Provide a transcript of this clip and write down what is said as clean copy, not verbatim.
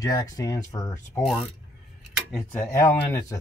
Jack stands for support. It's a Allen, it's a